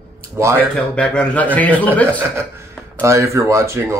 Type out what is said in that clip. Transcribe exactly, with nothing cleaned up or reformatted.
Why? Can't tell the background has not changed a little bit. Uh, if you're watching